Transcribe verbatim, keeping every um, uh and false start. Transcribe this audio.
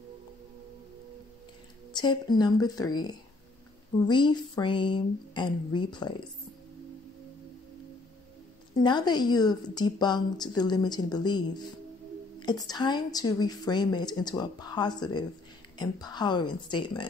Tip number three, reframe and replace. Now that you've debunked the limiting belief, it's time to reframe it into a positive, empowering statement.